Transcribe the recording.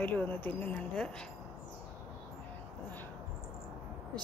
വന്ന് തിന്നുന്നുണ്ട്.